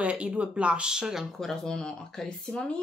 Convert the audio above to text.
I due blush che ancora sono a Carissima.